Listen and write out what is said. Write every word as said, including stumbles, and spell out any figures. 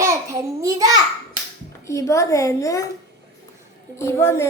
됩니다. 이번에는 이번에.